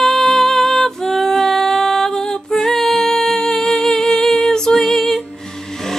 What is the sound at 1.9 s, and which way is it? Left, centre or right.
Music, centre.